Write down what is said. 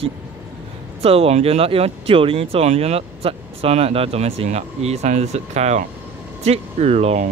这往圈的190，这往圈的在山内来准备行啊，1344开往基隆。